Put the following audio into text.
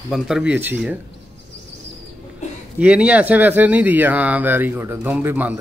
बनतर भी अच्छी है, ये नहीं ऐसे वैसे नहीं दी है। हाँ, वेरी गुड, दुम भी बंद।